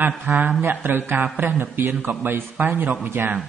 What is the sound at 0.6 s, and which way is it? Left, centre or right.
A man's voice, right.